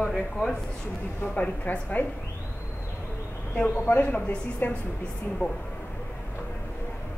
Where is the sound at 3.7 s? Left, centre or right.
Left.